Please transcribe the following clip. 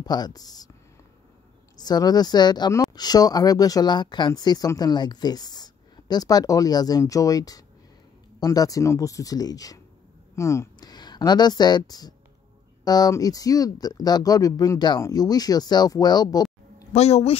Parts. So another said, I'm not sure Aregbesola can say something like this, despite all he has enjoyed under Tinubu's tutelage. Another said, it's you that God will bring down. You wish yourself well, but your wish.